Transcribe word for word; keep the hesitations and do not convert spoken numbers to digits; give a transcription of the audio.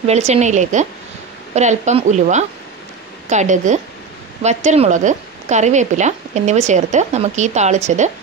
വെളിച്ചെണ്ണയിലേക്ക് ഒരല്പം ഉലുവ, കടുക്, വറ്റൽമുളക്, കറിവേപ്പില എന്നിവ ചേർത്ത് നമുക്ക് ഈ താളിച്ചത്.